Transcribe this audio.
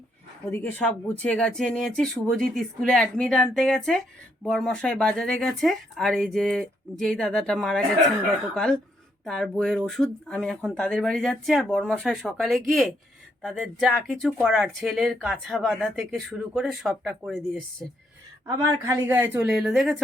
ওদিকে সব গুছিয়ে গাছিয়ে নিয়েছি। শুভজিৎ স্কুলে অ্যাডমিট আনতে গেছে, বরমশাই বাজারে গেছে। আর এই যে যেই দাদাটা মারা গেছেন গতকাল, তার বইয়ের ওষুধ, আমি এখন তাদের বাড়ি যাচ্ছি। আর বরমশাই সকালে গিয়ে তাদের যা কিছু করার, ছেলের কাছা বাঁধা থেকে শুরু করে সবটা করে দিয়ে এসছে। আবার খালি গায়ে চলে এলো, দেখেছো?